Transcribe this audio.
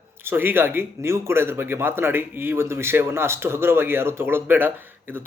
So ಹೀಗಾಗಿ ನೀವು ಕೂಡ ಇದ್ರ ಬಗ್ಗೆ ಮಾತನಾಡಿ. ಈ ಒಂದು ವಿಷಯವನ್ನು ಅಷ್ಟು ಹಗುರವಾಗಿ ಯಾರೂ ತಗೊಳ್ಳೋದು ಬೇಡ. ಇದು.